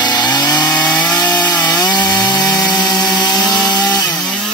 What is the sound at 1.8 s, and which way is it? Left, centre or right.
Wood, left.